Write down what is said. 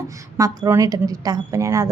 Macaroni ഇട്ടിട്ടുണ്ട് കേട്ടോ. അപ്പോൾ ഞാൻ.